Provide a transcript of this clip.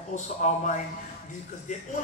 Also our mind, because they all.